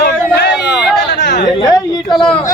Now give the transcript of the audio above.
Jai Etela.